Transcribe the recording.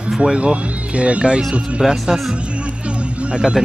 Fuego que hay acá y sus brasas. Acá tenemos.